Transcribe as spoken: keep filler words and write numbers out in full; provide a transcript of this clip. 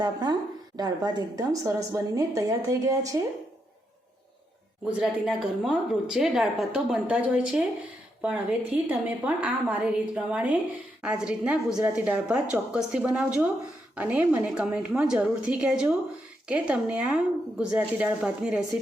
આપણા દાળ ભાત એકદમ સરસ બનીને તૈયાર થઈ ગયા છે. ગુજરાતીના ઘરમાં રોજે દાળ ભાત તો બનતા જ હોય છે, પણ હવેથી તમે પણ આ મારી રીત પ્રમાણે આ જ રીતના ગુજરાતી દાળ ભાત ચોક્કસથી બનાવજો અને મને કમેન્ટમાં જરૂરથી કહેજો કે તમને આ ગુજરાતી દાળ ભાતની રેસીપી.